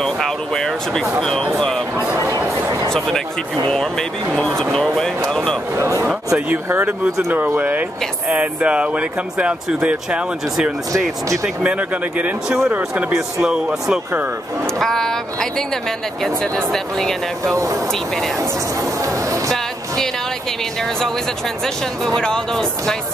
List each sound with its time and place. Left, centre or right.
0.0 s speech: centre
2.4 s a sound: right
3.6 s speech: centre
5.8 s speech: right
8.3 s speech: centre
14.8 s speech: centre
16.5 s speech: centre
22.0 s speech: centre